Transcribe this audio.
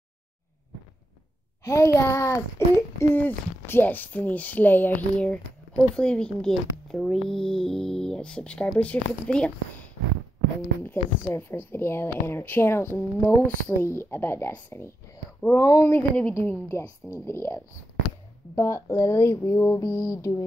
Hey guys, it is Destiny Slayer here. Hopefully we can get 3 subscribers here for the video. Because this is our first video and our channel is mostly about Destiny. We're only going to be doing Destiny videos. But literally we will be doing